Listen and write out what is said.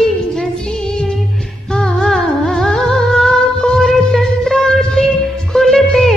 हसी. कोर चंद्राची खुलते.